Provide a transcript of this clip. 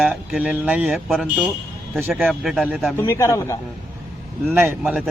केलेलं नाही आहे, परंतु तसे काही अपडेट आले तर आम्ही तुम्ही कराल का? नाही, मला.